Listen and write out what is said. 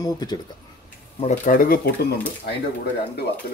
മൂപ്പിച്ചെടുക്കാം. നമ്മുടെ കടുക് പൊട്ടുന്നുണ്ട്. അതിന്റെ കൂടെ 2 വത്തൽ.